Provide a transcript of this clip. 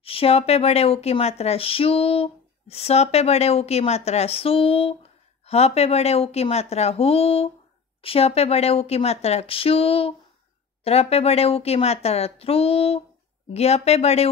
श पे बड़े ऊ की मात्रा शु, स पे बड़े ऊ की मात्रा सु, ह पे बड़े ऊ की मात्रा हु, क्ष पे बड़े ऊ की मात्रा क्षु, त्र पे बड़े ऊ की मात्रा त्रु, ज्ञ पे बड़े।